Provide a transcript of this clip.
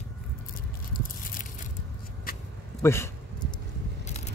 Wih.